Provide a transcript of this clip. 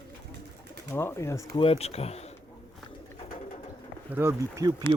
O, jaskółeczka. Robi piu, piu.